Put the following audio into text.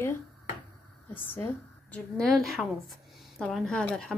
هسه جبنا الحمض، طبعا هذا الحمض.